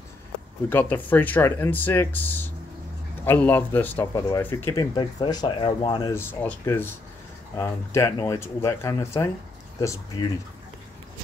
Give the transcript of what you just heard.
We've got the freeze-dried insects. I love this stuff, by the way. If you're keeping big fish like arowanas, Oscars, datnoids, all that kind of thing, this is beauty.